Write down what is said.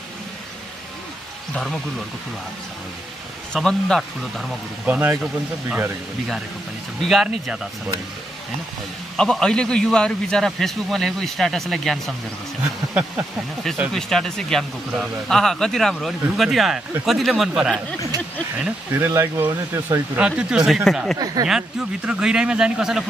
धर्मगुरुहरूको ठुलो हात छ, सबभन्दा ठुलो धर्मगुरु बनाएको पनि छ, बिगारेको पनि छ, बिगार्ने ज्यादा छ होइन। अब अहिलेको युवाहरू बिचरा फेसबुकमा लेखेको स्ट्याटसलाई ज्ञान सम्झेर बसेको होइन। फेसबुकको स्ट्याटस चाहिँ ज्ञानको कुरा हो। आहा कति राम्रो हो नि, भ्यू कति आयो, कतिले मन परायो होइन, धेरै लाइक भयो भने त्यो सही कुरा, त्यो सही कुरा। यहाँ त्यो भित्र गहिराइमा जाने कसैलाई।